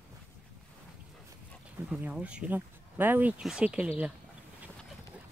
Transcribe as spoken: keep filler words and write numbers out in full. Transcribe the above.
Numéro celui-là. Bah oui, tu sais qu'elle est là.